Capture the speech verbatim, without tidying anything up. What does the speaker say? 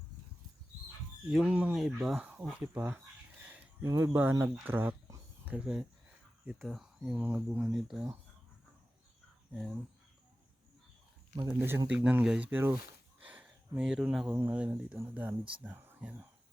Yung mga iba, okay pa. Yung iba nag-crack. Kasi ito, yung mga bunga nito. Ayan. Maganda siyang tignan guys, pero mayroon akong nakita dito na damage na. Ayan.